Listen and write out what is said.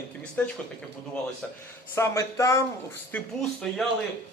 Містечко таке будувалося. Саме там в степу стояли.